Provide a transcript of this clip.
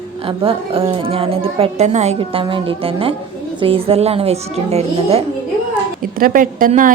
അപ്പോൾ ഞാനിത് പെട്ടെന്നായി കിട്ടാൻ വേണ്ടിയിട്ട് തന്നെ ഫ്രീസറിലാണ് വെച്ചിട്ടുണ്ടായിരുന്നത്. ഇത്ര പെട്ടെന്നായി.